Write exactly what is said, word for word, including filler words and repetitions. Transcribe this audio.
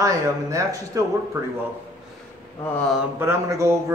Them, and they actually still work pretty well. Uh, but I'm gonna go over.